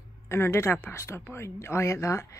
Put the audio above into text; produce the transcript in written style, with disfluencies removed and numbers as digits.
And I did have pasta, but I ate that.